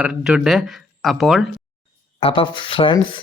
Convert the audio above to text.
പറഞ്ഞിട്ടുണ്ട്. അപ്പോൾ ഫ്രണ്ട്സ്.